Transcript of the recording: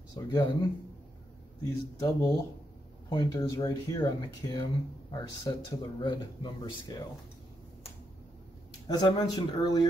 So again, these double pointers right here on the cam are set to the red number scale. As I mentioned earlier,